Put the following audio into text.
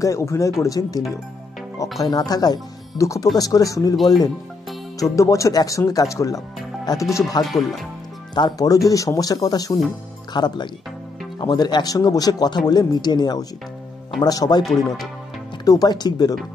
অভিনয় করেছেন তিনিও। অক্ষয় না থাকায় দুঃখ প্রকাশ করে সুনীল বললেন, 14 বছর একসঙ্গে কাজ করলাম, এত কিছু ভাগ করলাম, তারপরেও যদি সমস্যার কথা শুনি খারাপ লাগে। আমাদের একসঙ্গে বসে কথা বলে মিটিয়ে নেওয়া উচিত। আমরা সবাই পরিণত, একটা উপায় ঠিক বেরোবে।